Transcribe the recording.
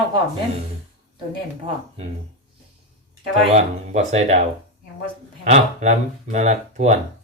พร้อมเนี่ย ตัวเน้นพร้อม แต่ว่า แต่ว่าบ่ใส่ดาว ยังบ่ เอาลำมาละทวน